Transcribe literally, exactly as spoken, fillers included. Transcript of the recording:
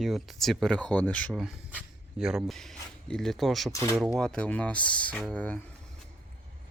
І от ці переходи, що я робив. І для того, щоб полірувати, у нас е,